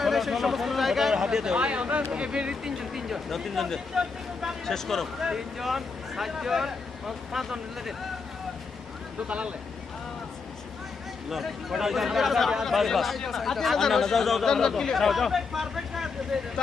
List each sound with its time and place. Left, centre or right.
0.0 s a sound: centre
1.1 s a sound: centre
1.5 s speech: right; by 3.2 s centre
3.2 s speech: centre
3.9 s speech: centre
4.6 s speech: centre
5.2 s speech: centre
9.2 s speech: right
11.3 s speech: centre